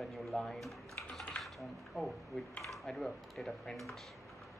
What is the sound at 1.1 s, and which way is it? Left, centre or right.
Typing, centre.